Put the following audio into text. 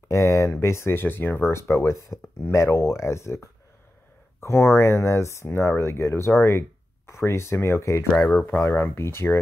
And basically it's just Universe, but with metal as the core, and that's not really good. It was already pretty semi-okay driver, probably around B tier.